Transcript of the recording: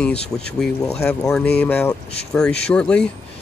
Which we will have our name out very shortly.